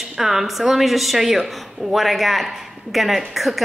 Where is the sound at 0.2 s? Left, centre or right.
Centre.